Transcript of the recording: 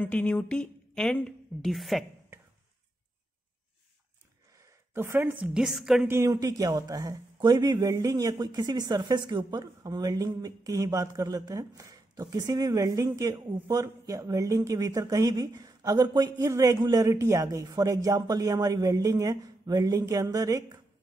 Continuity and defect. तो friends, discontinuity क्या होता है? कोई भी वेल्डिंग या कोई किसी भी सरफेस के ऊपर, हम वेल्डिंग की ही बात कर लेते हैं, तो किसी भी वेल्डिंग के ऊपर या वेल्डिंग के भीतर कहीं भी अगर कोई इरेगुलरिटी आ गई, फॉर एग्जाम्पल ये हमारी वेल्डिंग है, वेल्डिंग के अंदर एक